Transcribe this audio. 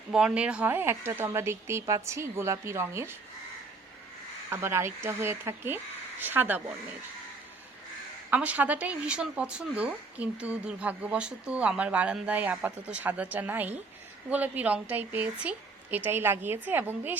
বর্ণের হয়, একটা তো আমরা দেখতেই পাচ্ছি গোলাপি রঙের, আবার আরেকটা হয়ে থাকে সাদা বর্ণের। আমার সাদাটাই ভীষণ পছন্দ, কিন্তু দুর্ভাগ্যবশত আমার বারান্দায় আপাতত সাদাটা নাই, গোলাপি রংটাই পেয়েছি, এটাই লাগিয়েছি এবং বেশ।